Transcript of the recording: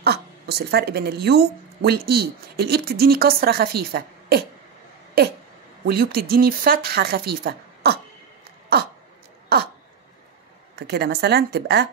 بص الفرق بين ال U وال E. ال E بتديني كسرة خفيفة إيه إيه، وال U بتديني فتحة خفيفة آه آه آه. فكده مثلا تبقى.